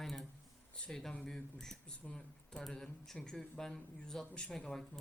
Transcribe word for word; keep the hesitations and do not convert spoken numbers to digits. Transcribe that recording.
Aynen. Şeyden büyükmüş. Biz bunu iptal edelim. Çünkü ben yüz altmış megabayt.